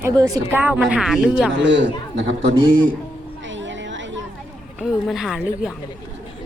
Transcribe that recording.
ไอเบอร์19มันหาเรื่อง ชนะเลิศนะครับ ตอนนี้ ไอ้อะไรวะไอริว เออ มันหาเรื่อง